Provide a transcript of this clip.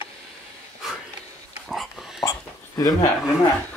Det er dem her, det er dem her.